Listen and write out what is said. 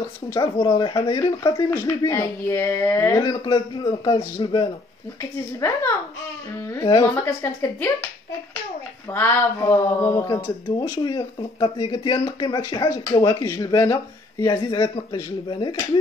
خصكم تعرفوا راه ريحانة هي اللي نقات لينا جليبينه. اييه. هي اللي نقلات الجلبانه. نقيتي الجلبانه؟ ماما كانت كدير؟ تدوش. برافو. ماما كانت تدوش وهي نقات لي، قالت لي نقي معاك شي حاجة، قلت لها وهاكي الجلبانه، هي عزيز عليها تنقي الجلبانه ياك حبيبي.